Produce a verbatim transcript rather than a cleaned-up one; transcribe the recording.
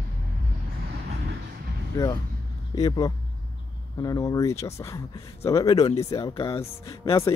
Yeah, people, I don't know where we reach us. So let me done this here because me I say.